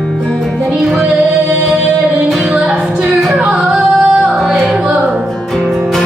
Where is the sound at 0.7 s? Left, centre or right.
Centre.